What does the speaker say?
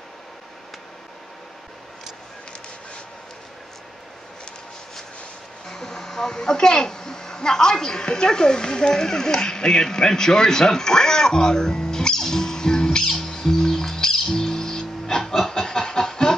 Okay, now Arby, it's your turn. You gotta introduce The Adventures of Brer Otter.